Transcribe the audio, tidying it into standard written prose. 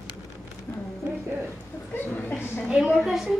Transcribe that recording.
Very good. That's good. Any more questions?